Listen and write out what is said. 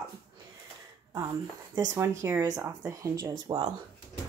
This one here is off the hinge as well.